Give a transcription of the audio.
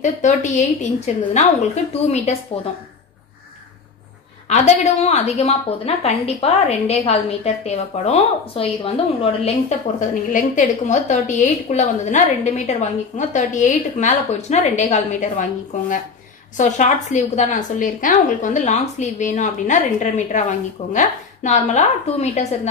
38 inch இருந்ததுன்னா உங்களுக்கு 2 metres போதும். அதை விடவும் அதிகமாக போகுதுன்னா கண்டிப்பாக 2.25 மீட்டர் தேவைப்படும். ஸோ இது வந்து உங்களோட லெங்க்த்தை பொறுத்தது. நீங்கள் லெங்க்த் எடுக்கும்போது 38க்குள்ளே வந்ததுன்னா 2 மீட்டர் வாங்கிக்கோங்க. 38க்கு மேலே போயிடுச்சுன்னா 2.25 மீட்டர் வாங்கிக்கோங்க. ஸோ ஷார்ட் ஸ்லீவுக்கு தான் நான் சொல்லியிருக்கேன். உங்களுக்கு வந்து லாங் ஸ்லீவ் வேணும் அப்படின்னா 2.5 மீட்டராக வாங்கிக்கோங்க. நார்மலாக 2 மீட்டர்ஸ் இருந்தால்.